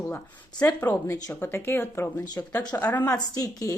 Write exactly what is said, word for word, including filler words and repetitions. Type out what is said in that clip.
Це пробничок, отакий от пробничок. Так що аромат стійкий.